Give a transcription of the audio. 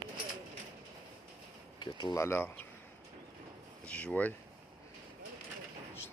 كيطلع على الجواي.